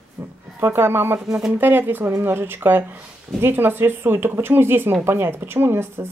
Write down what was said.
Пока мама тут на комментарий ответила немножечко. Дети у нас рисуют. Только почему здесь не могу понять? Почему не